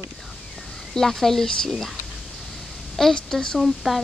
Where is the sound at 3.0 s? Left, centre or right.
Centre.